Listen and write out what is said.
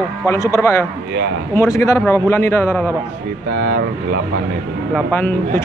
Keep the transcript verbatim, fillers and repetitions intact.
Paling super, Pak, ya. Iya. Umur sekitar berapa bulan ini rata-rata, Pak? Sekitar delapan itu. delapan tujuh.